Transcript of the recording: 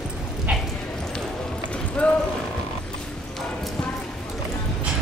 Okay. Move.